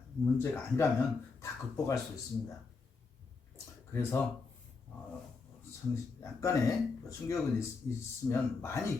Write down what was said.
문제가 아니라면 다 극복할 수 있습니다. 그래서 약간의 충격은 있으면 많이.